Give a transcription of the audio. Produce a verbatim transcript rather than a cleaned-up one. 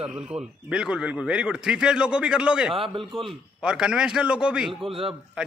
Sir बिल्कुल। बिल्कुल बिल्कुल, very good. Three phase loco भी कर लोगे? हाँ बिल्कुल। और कन्वेंशनल लोको भी? बिल्कुल सब।